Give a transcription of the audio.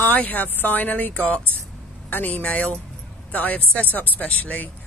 I have finally got an email that I have set up specially.